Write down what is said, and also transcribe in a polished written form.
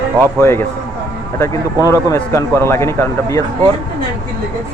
Of হয়ে গেছে। এটা কিন্তু কোনো রকম স্ক্যান করা লাগেনি, কারণ এটা BS4।